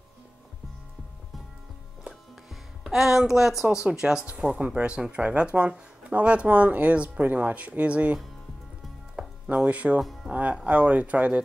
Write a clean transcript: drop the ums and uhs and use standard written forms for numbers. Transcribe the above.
And let's also just for comparison try that one. Now that one is pretty much easy, no issue. I already tried it.